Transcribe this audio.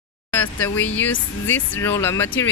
First, we use this roller material.